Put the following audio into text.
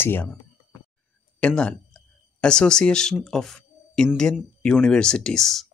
ആണ്. എന്നാൽ association of Indian universities.